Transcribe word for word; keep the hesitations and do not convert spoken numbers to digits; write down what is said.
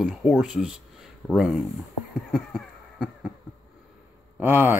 And horses roam. All right.